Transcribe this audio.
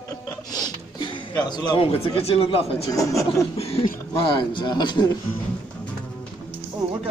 Comunque, zicchicillu nta facci. Mangia. Oh, ma